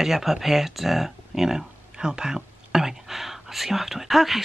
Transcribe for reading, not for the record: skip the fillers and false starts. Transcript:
Tidy up here to, you know, help out. Anyway, I'll see you afterwards. Okay,